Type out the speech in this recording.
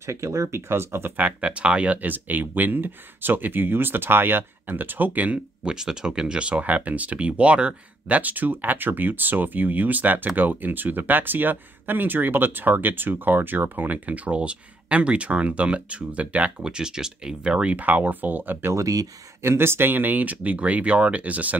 particular because of the fact that Taya is a wind. So if you use the Taya and the token, which the token just so happens to be water, that's two attributes. So if you use that to go into the Baxia, that means you're able to target two cards your opponent controls and return them to the deck, which is just a very powerful ability. In this day and age, the graveyard is essentially